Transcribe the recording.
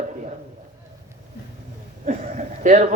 এরপর।